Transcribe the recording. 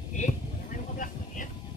Ih, 15 menit.